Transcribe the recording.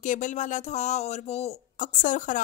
Cable वाला था और वो अक्सर ख़राब।